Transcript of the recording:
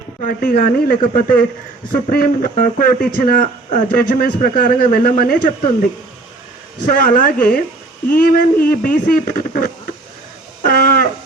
Party కానీ లేకపోతే supreme court ఇచ్చిన జడ్జిమెంట్స్ ప్రకారంగా వెళ్ళమనే చెప్తుంది. సో అలాగే ఈవెన్ ఈ బీసీ.